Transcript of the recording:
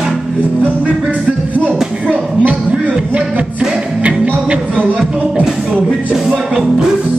The lyrics that flow from my grill like a tap. My words are like a pickle, hit you like a bitch.